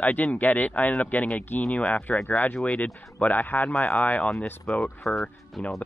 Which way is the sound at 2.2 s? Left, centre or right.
Left.